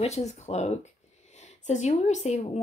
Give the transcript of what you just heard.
Witch's Cloak. It says you will receive